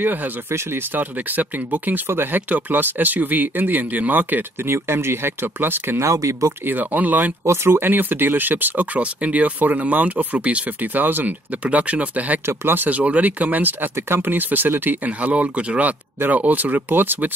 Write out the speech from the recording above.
Has officially started accepting bookings for the Hector Plus SUV in the Indian market. The new MG Hector Plus can now be booked either online or through any of the dealerships across India for an amount of Rs 50,000. The production of the Hector Plus has already commenced at the company's facility in Halol, Gujarat. There are also reports which